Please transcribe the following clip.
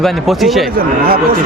25-এ। হ্যাঁ।